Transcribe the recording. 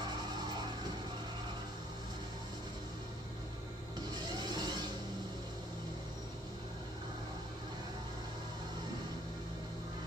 (no speech)